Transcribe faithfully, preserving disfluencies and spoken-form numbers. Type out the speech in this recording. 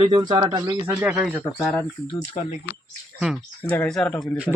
देऊन चारा टाकले की संध्याकाळीच आता चारा आणि दूध काढलं की हं. संध्याकाळी चारा टाकून देतात.